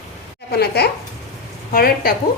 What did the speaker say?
आपण आता हळद टाकू.